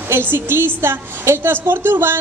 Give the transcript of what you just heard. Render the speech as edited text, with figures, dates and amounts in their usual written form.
El ciclista, el transporte urbano.